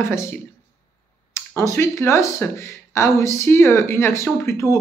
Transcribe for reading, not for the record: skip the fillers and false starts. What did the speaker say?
Facile. Ensuite, l'os a aussi une action plutôt